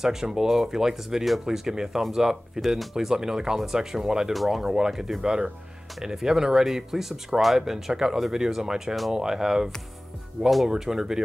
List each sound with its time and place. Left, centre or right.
0.0 s speech: centre
2.6 s speech: centre
4.3 s speech: centre
5.2 s speech: centre